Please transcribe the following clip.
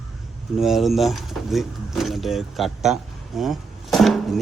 പിന്നെ വേറെന്താ, ഇത് മറ്റേ കട്ട. പിന്നെ.